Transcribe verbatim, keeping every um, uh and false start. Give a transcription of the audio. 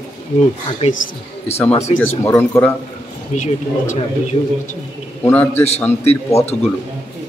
ঈসা মাসিকে স্মরণ করা, ওনার যে শান্তির পথগুলো।